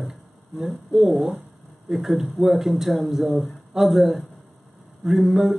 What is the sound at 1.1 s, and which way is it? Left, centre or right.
Speech, right.